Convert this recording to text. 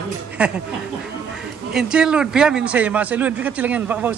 In chi Lunpi a min sei mah se Lunpi ka chi leng en vak vak.